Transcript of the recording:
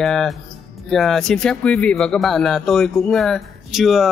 Xin phép quý vị và các bạn là tôi cũng chưa.